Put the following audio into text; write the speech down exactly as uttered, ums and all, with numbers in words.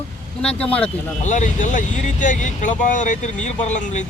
ವಿನಂತಿ ಮಾಡ್ತೀವಿ. ಅಲ್ಲ ರೀ, ಇದೆಲ್ಲ ಈ ರೀತಿಯಾಗಿ ಕೆಳಭಾಗದ ರೈತರಿಗೆ ನೀರು ಬರಲ್ಲ ಅಂದ್ರೆ.